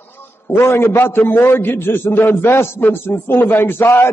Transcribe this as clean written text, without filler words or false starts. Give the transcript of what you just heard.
Worrying about their mortgages and their investments and full of anxiety.